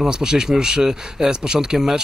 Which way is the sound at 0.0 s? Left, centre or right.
Right.